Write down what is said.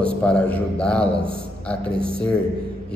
Para ajudá-las a crescer.